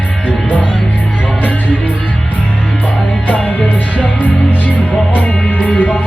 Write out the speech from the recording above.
ก็รักแค่ความทุกข์ ไปแต่ฉันที่มองว่า